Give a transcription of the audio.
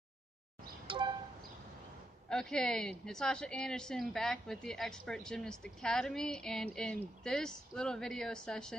Okay, Natoshia Anderson back with the Expert Gymnast Academy, and in this little video session,